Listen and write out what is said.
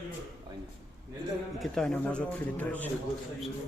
Aynen. İki tane mazot filtresi.